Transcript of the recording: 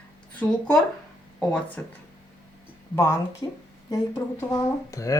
Цукор, оцет, банки, я їх приготувала.